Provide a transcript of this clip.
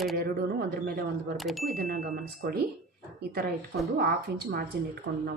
ಎರಡೂ ಒಂದ್ರ ಮೇಲೆ ಒಂದು ಬರಬೇಕು, ಇದನ್ನು ಗಮನಿಸ್ಕೊಳ್ಳಿ. ಈ ಥರ ಇಟ್ಕೊಂಡು half inch margin ಇಟ್ಕೊಂಡು ನಾವು.